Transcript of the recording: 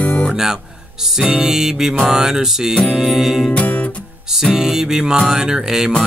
4. Now, C, B minor, C, C, B minor, A minor.